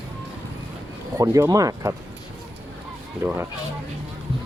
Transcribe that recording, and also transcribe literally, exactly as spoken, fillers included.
คนเยอะมากครับ ดูครับ